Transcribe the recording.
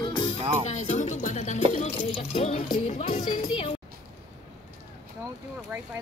No. Rezando que o guarda da noite não seja corrompido. Acende é um. Don't do it right by.